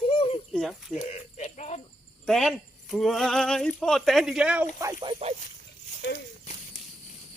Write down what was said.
ອີຫຍັງ? แตน ว้าย พ้อแตนอีกแล้ว ไป ไป ไป